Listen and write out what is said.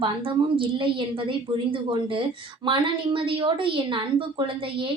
பந்தமும் இல்லை என்பதை புரிந்து கொண்டு மன நிம்மதியோடு என் அன்பு குழந்தையே.